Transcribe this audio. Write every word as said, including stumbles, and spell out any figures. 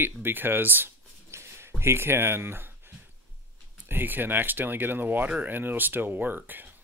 Because he can he can accidentally get in the water and it'll still work.